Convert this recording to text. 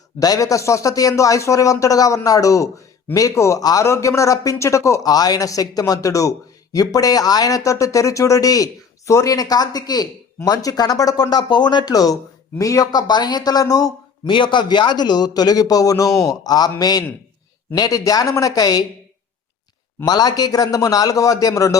దైవిక స్వస్థత యందు ఐశ్వర్యవంతుడుగా ఉన్నాడు. మీకు ఆరోగ్యమును రప్పించుటకు ఆయన శక్తిమంతుడు. ఇప్పుడే ఆయన తట్టు తెరుచూడుడి. సూర్యుని కాంతికి మంచు కనబడకుండా పోవునట్లు మీ యొక్క బలహీనతలను, మీ యొక్క వ్యాధులు తొలగిపోవును. ఆమేన్. నేటి ధ్యానమునకై మలాకీ గ్రంథము 4వ అధ్యాయం 2వ.